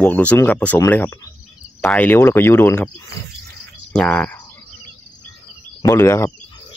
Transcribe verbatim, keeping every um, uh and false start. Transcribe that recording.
บวกดูดซึมครับผสมเลยครับ ตายเร็วแล้วก็อยู่โดนครับ หญ้า บ่เหลือครับ